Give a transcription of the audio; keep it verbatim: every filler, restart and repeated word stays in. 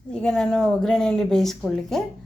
ಈಗ ನಾನು ಒಗ್ಗರಣೆಯಲ್ಲಿ ಬೇಯಿಸ್ಕೊಳ್ಳಿಕ್ಕೆ.